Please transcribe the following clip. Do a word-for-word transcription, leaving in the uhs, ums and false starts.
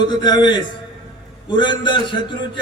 होतो त्यावेळेस पुरंदर शत्रूच्या.